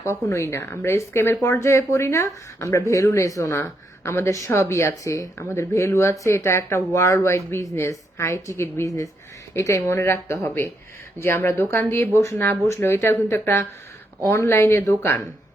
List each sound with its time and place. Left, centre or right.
0.0 s speech: left